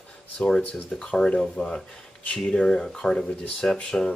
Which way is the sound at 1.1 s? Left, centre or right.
Centre.